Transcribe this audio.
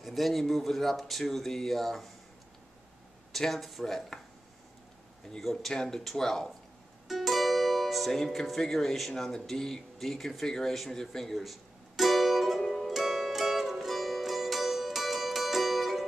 And then you move it up to the 10th fret, and you go 10 to 12. Same configuration on the D configuration with your fingers.